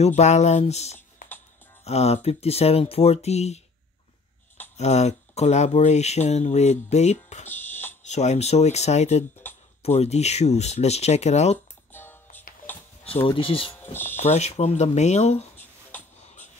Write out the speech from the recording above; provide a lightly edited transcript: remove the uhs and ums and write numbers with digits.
New Balance 5740 collaboration with Bape. So I'm so excited for these shoes. Let's check it out. So this is fresh from the mail.